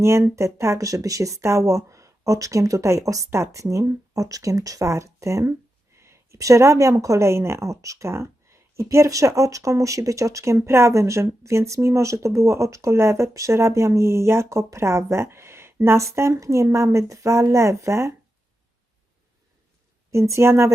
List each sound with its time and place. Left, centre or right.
0.0 s speech: right
20.1 s speech: right